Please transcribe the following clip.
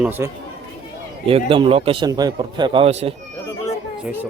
છે. એકદમ લોકેશન ભાઈ પરફેક્ટ આવે છે, જોઈ શકો.